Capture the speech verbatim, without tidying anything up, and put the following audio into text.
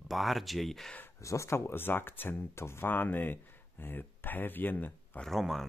Bardziej został zaakcentowany pewien romans.